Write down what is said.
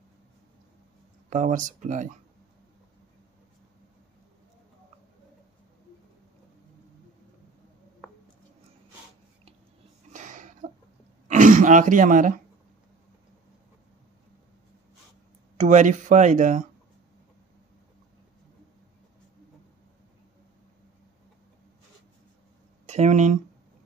power supply. आखिरी हमारा to verify the Thevenin.